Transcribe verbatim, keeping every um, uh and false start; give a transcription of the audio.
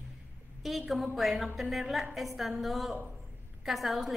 Y cómo pueden obtenerla estando casados.